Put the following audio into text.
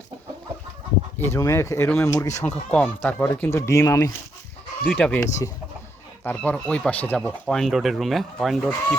এই রুমে মুরগির সংখ্যা কম, তারপরে কিন্তু ডিম আমি দুইটা পেয়েছি। তারপর ওই পাশে যাব ওয়াইনডোডের রুমে। ওয়াইনডোড কি